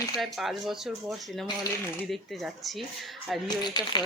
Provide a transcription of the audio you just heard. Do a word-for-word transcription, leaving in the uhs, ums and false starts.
প্রায় পাঁচ বছর পর সিনেমা হলে মুভি দেখতে যাচ্ছি, আর রিওর এটা।